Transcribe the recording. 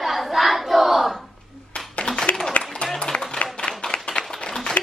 За то. Ничего.